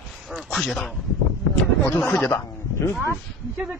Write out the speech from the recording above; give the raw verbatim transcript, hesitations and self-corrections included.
裤脚大，我这裤脚大。你现在。